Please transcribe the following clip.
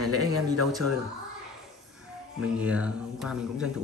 Ngày lễ anh em đi đâu chơi rồi? Mình thì hôm qua mình cũng tranh thủ.